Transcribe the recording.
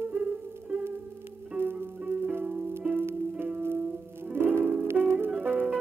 (no speech)